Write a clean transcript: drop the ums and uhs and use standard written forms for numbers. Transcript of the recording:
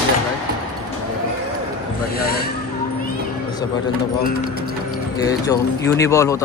बढ़िया है, ऐसा बटन दबाओ, ये जो यूनिबॉल होता।